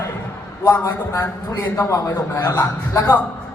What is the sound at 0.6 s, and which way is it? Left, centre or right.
Speech, left.